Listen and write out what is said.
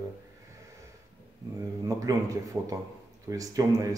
на пленке фото. То есть темное.